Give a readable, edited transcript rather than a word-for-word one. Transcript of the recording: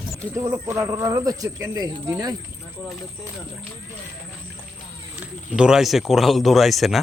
তুই তো বলো কোড়া টোড়া হচ্ছে কেন রে বিনয়? দৌড়াইছে, কোরাল দৌড়াইছে না।